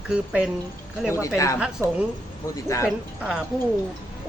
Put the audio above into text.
คือเป็นเขาเรียกว่าเป็นพระสงฆ์ ผู้ติดตาม เป็นผู้